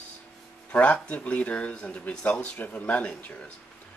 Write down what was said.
Proactive leaders and the results-driven managers.